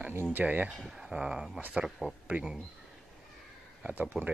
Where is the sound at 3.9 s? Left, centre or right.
Right.